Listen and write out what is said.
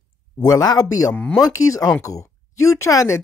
Well, I'll be a monkey's uncle. You trying to